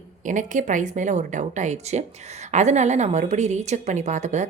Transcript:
எனக்கே ப்ரைஸ் மேலே ஒரு டவுட் ஆயிடுச்சு. அதனால் நான் மறுபடியும் ரீசெக் பண்ணி பார்த்தப்போ தான்.